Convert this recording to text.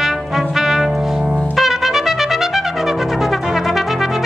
(no speech)